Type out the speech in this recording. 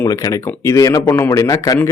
உங்களுக்கு கிடைக்கும். இது என்ன பண்ணும் அப்படின்னா கண்கள்.